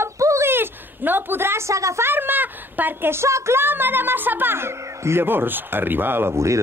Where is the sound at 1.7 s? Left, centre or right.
Right.